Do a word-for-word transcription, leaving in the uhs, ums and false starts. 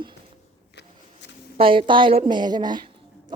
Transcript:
ไปใต้รถเมล์ใช่ไหม?